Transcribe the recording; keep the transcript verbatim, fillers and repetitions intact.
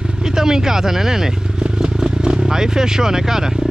E tamo em casa, né, neném? Aí fechou, né, cara?